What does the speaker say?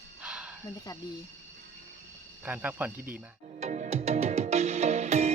บรรยากาศดี การพักผ่อนที่ดีมาก